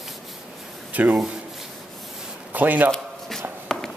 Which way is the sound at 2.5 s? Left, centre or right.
Right.